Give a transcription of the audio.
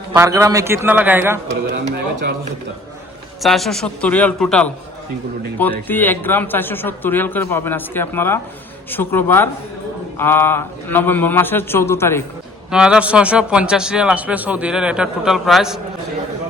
पर ग्राम में कितना लगाएगा? पर ग्राम में आएगा 470। 470 Real total. Including. প্রতি 1 গ্রাম 470 রিয়াল করে পাবেন আজকে আপনারা, শুক্রবার নভেম্বর মাসের 14 তারিখ। 9650 রিয়াল আসবে সৌদি রিয়াল, এটা টোটাল প্রাইস।